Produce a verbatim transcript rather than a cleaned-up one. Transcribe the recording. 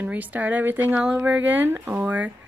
And restart everything all over again, or